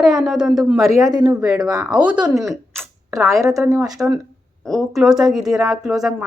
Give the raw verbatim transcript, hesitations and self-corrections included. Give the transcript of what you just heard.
ಅನ್ನೋದೊಂದು ಮರ್ಯಾದೆನೂ ಬೇಡವಾ? ಹೌದು, ನಿನ್ ರಾಯರ ಹತ್ರ ನೀವು ಅಷ್ಟೊಂದು ಕ್ಲೋಸ್ ಆಗಿದ್ದೀರಾ, ಕ್ಲೋಸಾಗಿ.